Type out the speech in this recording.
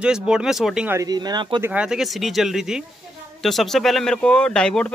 जो इस बोर्ड में शॉर्टिंग आ रही थी, मैंने आपको दिखाया था कि सीरीज जल रही थी। तो सबसे पहले मेरे को डाईबोर्ड।